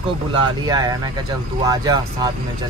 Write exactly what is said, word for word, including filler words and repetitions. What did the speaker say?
को बुला लिया है, मैं कहा चल तू आजा साथ में चल।